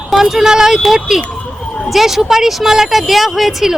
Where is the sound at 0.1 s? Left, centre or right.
Centre.